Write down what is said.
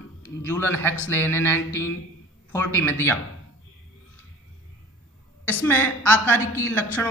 Julian Huxley ने 1940 में दिया। इसमें आकारिकी लक्षणों।